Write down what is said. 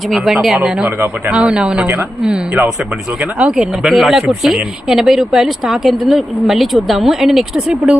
ఇవ్వండి అన్నాను. కాబట్టి. అవునవును. ఓకేనా? ఇలా వస్తాయి బండిల్స్, ఓకేనా? ఓకే అన్న. కేరళ కుట్టి 80 రూపాయలు. స్టాక్ ఎంత ఉందో మళ్ళీ చూద్దాము. అండ్ నెక్స్ట్ ఇప్పుడు.